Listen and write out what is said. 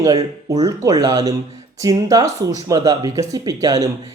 ഉൾക്കൊള്ളാനും ചിന്താസൂക്ഷ്മത വികസിപ്പിക്കാനും.